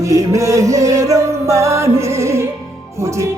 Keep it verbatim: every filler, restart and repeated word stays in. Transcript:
주님의 이름만이 오직.